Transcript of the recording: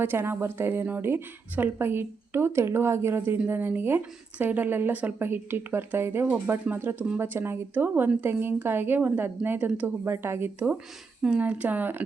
ಚೆನ್ನಾಗಿ ಬರ್ತಾಯಿದೆ ನೋಡಿ. ಸ್ವಲ್ಪ ಹಿಟ್ಟು ತೆಳುವಾಗಿರೋದ್ರಿಂದ ನನಗೆ ಸೈಡಲ್ಲೆಲ್ಲ ಸ್ವಲ್ಪ ಹಿಟ್ಟಿಟ್ಟು ಬರ್ತಾಯಿದೆ. ಒಬ್ಬಟ್ಟು ಮಾತ್ರ ತುಂಬ ಚೆನ್ನಾಗಿತ್ತು. ಒಂದು ತೆಂಗಿನಕಾಯಿಗೆ ಒಂದು 15 ಅಂತೂ ಒಬ್ಬಟ್ಟಾಗಿತ್ತು.